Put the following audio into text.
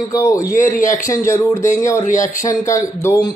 को ये रिएक्शन ज़रूर देंगे। और रिएक्शन का दो